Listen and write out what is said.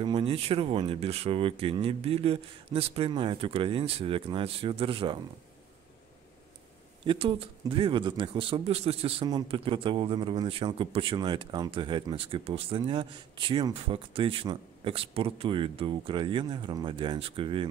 Ні червоні більшовики, ні білі не сприймають українців як націю державну. І тут дві видатних особистості, Симон Петлюра та Володимир Винниченко, починають антигетьманське повстання, чим фактично експортують до України громадянську війну.